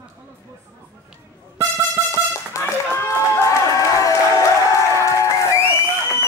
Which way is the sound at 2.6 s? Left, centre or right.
Left.